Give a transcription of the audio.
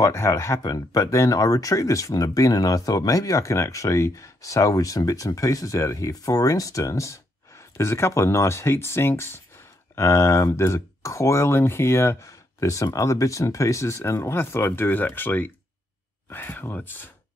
Quite how it happened. But then I retrieved this from the bin and I thought maybe I can actually salvage some bits and pieces out of here. For instance, there's a couple of nice heat sinks. There's a coil in here. There's some other bits and pieces. And what I thought I'd do is actually, let's